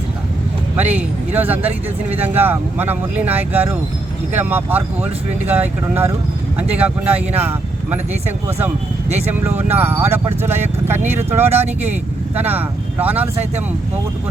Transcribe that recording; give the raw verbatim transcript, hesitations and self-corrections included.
మరి ఈరోజు అందరికీ తెలిసిన విధంగా మన మురళీ నాయక్ గారు ఇక్కడ మా పార్క్ ఓల్డ్ స్టూడెంట్గా ఇక్కడ ఉన్నారు. అంతేకాకుండా ఈయన మన దేశం కోసం, దేశంలో ఉన్న ఆడపడుచుల యొక్క కన్నీరు తుడవడానికి తన ప్రాణాలు సైతం పోగొట్టుకున్నారు.